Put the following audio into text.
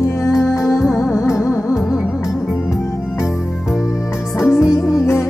山明的。